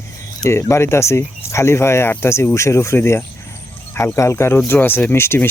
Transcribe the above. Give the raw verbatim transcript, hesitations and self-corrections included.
এ বাড়িতে আছি, খালি ভাই হাঁটতাছি উষের উপরে দিয়া, হালকা হালকা রৌদ্র আছে, মিষ্টি মিষ্টি।